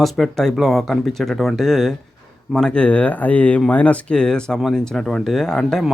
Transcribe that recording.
MOSFET టైప్లో కనిపించేటటువంటి మనకి అవి మైనస్కి సంబంధించినటువంటి, అంటే.